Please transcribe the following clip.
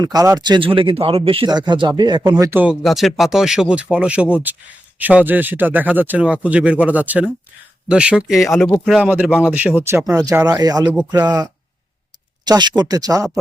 Colour change হলে কিন্তু আরো বেশি দেখা যাবে। এখন হয়তো গাছের পাতাও সবুজ, ফলও সবুজ, সহজে সেটা দেখা যাচ্ছে না বা খুঁজে বের করা যাচ্ছে না। দর্শক, এই আলু বোখরা আমাদের বাংলাদেশে হচ্ছে। আপনারা যারা এই আলু বোখরা চাষ করতে চান, আপনারা